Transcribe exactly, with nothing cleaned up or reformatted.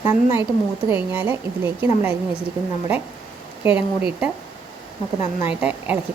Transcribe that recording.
നന്നായിട്ട് മൂത്ത് കഴിഞ്ഞാൽ ഇതിലേക്ക് നമ്മൾ അരിഞ്ഞു വെച്ചിരിക്കുന്ന നമ്മുടെ കിഴങ്ങൂടി ഇട്ട് നമുക്ക് നന്നായിട്ട് ഇളക്കി.